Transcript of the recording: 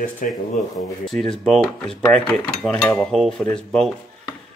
Just take a look over here. See this bolt, this bracket, you're gonna have a hole for this bolt.